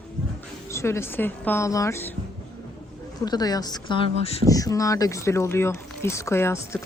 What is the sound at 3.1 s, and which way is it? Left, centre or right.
Speech, centre.